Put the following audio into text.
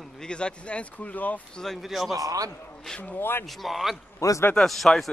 Wie gesagt, die sind eins cool drauf, sozusagen wird ja auch was. Schmarrn. Schmarrn. Schmarrn. Und das Wetter ist scheiße.